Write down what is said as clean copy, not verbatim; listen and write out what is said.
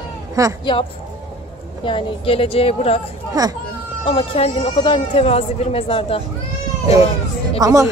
Yap. Yani geleceğe bırak. Ama kendini o kadar mütevazi bir mezarda devam et. Ama